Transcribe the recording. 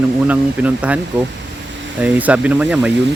Nung unang pinuntahan ko, ay sabi naman niya may.